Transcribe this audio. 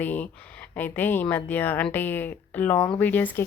అయితే ఈ మధ్య అంటే లాంగ్ వీడియోస్కి.